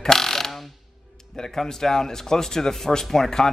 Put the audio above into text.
Comes down, that it comes down as close to the first point of contact.